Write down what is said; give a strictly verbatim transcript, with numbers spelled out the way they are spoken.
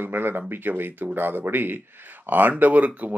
மேல நம்பிக்கை வைத்து விடாதபடி ஆண்டவருக்கு.